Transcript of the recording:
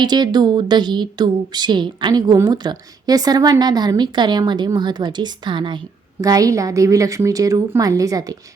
गाईचे दूध, दही, तूप, शेण आणि गोमूत्र या सर्वांना धार्मिक कार्यामध्ये महत्त्वाचे स्थान आहे. गाईला देवी लक्ष्मीचे रूप मानले जाते.